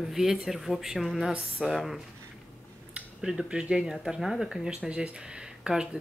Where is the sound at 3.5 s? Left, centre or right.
Centre.